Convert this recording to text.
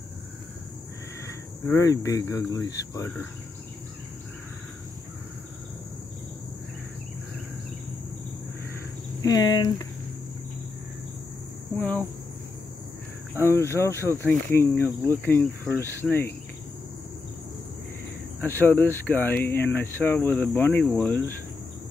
Very big, ugly spider. And, well, I was also thinking of looking for a snake. I saw this guy and I saw where the bunny was.